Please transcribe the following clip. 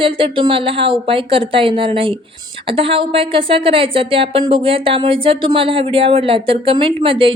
तर तुम्हाला हा उपाय करता येणार नाही. आता हा उपाय कसा करायचा ते आपण बघूया. त्यामुळे जर तुम्हाला हा व्हिडिओ आवडला तर कमेंटमध्ये.